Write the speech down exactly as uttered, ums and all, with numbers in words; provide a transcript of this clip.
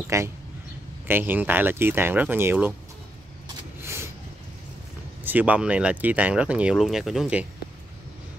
Cây cây hiện tại là chi tàn rất là nhiều luôn. Siêu bông này là chi tàn rất là nhiều luôn nha cô chú anh chị.